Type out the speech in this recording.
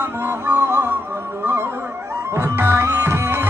নাই।